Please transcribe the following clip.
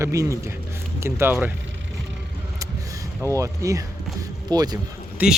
Кабінники, кентаври. От. І потім.